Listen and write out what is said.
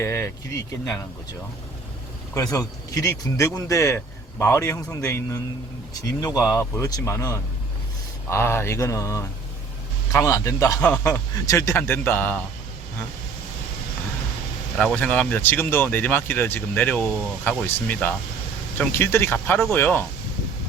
길이 있겠냐는 거죠. 그래서 길이 군데군데 마을이 형성되어 있는 진입로가 보였지만은 아, 이거는 가면 안 된다. 절대 안 된다 라고 생각합니다. 지금도 내리막길을 지금 내려가고 있습니다. 좀 길들이 가파르고요.